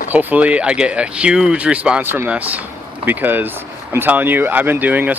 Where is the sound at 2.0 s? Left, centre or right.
Right.